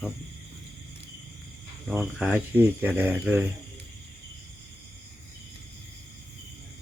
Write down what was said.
ครับ นอนขาชี้แกแดเลย